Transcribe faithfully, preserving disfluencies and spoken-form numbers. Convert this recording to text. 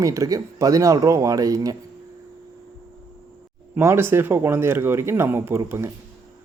மீட்டருக்கு பதினாலு ரூபா வாடகைங்க. மாடு சேஃபாக குழந்தையா இருக்க வரைக்கும் நம்ம பொறுப்புங்க.